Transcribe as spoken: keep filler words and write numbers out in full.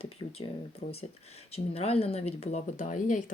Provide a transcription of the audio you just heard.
П'ють, е, просять. Чи мінеральна навіть була вода. І я їх.